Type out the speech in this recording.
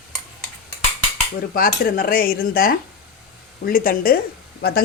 ஒரு பாத்திரம் நிறைய இருந்த உள்ளித்தண்டு.